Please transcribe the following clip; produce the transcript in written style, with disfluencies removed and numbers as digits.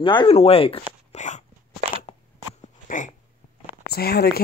You're not even awake. Hey, say hi to the